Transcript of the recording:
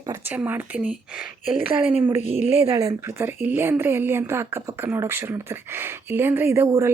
ಪರಿಚಯ ಮಾಡ್ತೀನಿ, ಎಲ್ಲಿದ್ದಾಳೆ ನಿಮ್ಮ ಹುಡುಗಿ? ಇಲ್ಲೇ ಇದ್ದಾಳೆ ಅಂದ್ಬಿಡ್ತಾರೆ. ಇಲ್ಲೇ ಅಂದರೆ ಎಲ್ಲಿ ಅಂತ ಅಕ್ಕಪಕ್ಕ ನೋಡೋಕೆ ಶುರು ಮಾಡ್ತಾರೆ. ಇಲ್ಲೇ ಅಂದರೆ ಇದೇ ಊರಲ್ಲಿ.